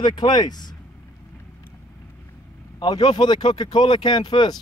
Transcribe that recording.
The clays. I'll go for the Coca-Cola can first.